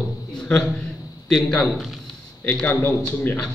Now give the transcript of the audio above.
顶港、下港拢有出名。